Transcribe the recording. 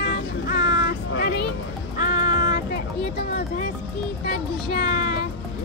A tady a je to moc hezký, takže.